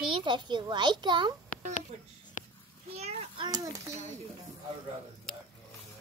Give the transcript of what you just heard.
Peas if you like them. Here are the peas. I would rather that go.